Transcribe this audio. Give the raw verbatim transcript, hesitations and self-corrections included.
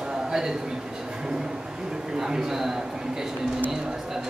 I did communication. I'm a communication engineer. I studied.